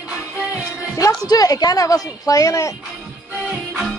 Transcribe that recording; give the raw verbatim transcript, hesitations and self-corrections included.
You'll have to do it again. I wasn't playing it.